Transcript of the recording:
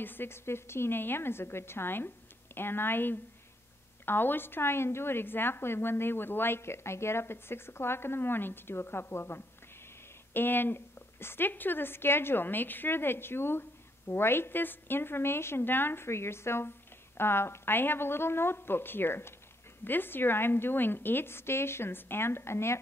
6:15 a.m. is a good time, and I always try and do it exactly when they would like it. I get up at 6 o'clock in the morning to do a couple of them. And stick to the schedule. Make sure that you write this information down for yourself. I have a little notebook here. This year I'm doing 8 stations and